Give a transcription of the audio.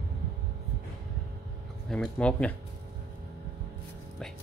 2,1 m nha. Đây.